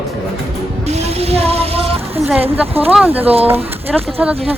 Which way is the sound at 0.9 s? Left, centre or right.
Right.